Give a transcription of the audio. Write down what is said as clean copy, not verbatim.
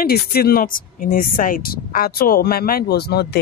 Is still not in his side at all. My mind was not there.